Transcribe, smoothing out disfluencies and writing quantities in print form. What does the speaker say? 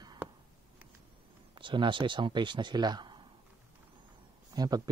So nasa isang phase na sila. Ayan, pag